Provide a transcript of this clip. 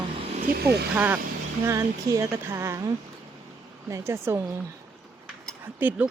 ที่ปลูกผักงานเคลียร์กระถาง ไหนจะส่ง ติดลูก